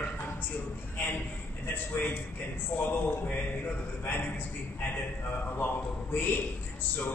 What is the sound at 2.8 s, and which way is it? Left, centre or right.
A man's voice, left.